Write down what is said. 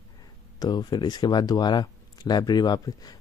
तो फिर इसके बाद दोबारा लाइब्रेरी वापस।